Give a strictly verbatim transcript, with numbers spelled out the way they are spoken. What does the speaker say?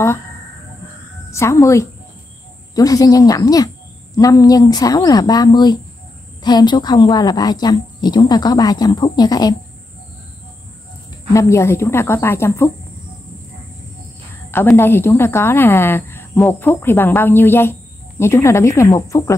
sáu mươi. Chúng ta sẽ nhân nhẩm nha. năm nhân sáu là ba mươi, thêm số không qua là ba trăm, thì chúng ta có ba trăm phút nha các em. năm giờ thì chúng ta có ba trăm phút. Ở bên đây thì chúng ta có là một phút thì bằng bao nhiêu giây? Như chúng ta đã biết là một phút là